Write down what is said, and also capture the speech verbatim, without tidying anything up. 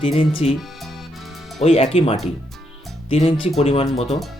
তিন ইঞ্চি, ওই একই মাটি, তিন ইঞ্চি পরিমাণ মতো।